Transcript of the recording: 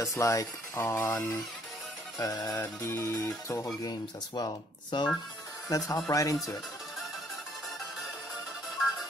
Just like on the Touhou games as well. So let's hop right into it.